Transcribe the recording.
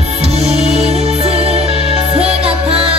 Siji sing.